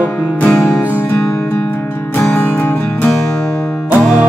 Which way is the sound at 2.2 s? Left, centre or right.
Left.